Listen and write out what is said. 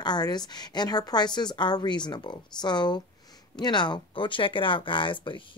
artists, and her prices are reasonable. So, you know, go check it out, guys. But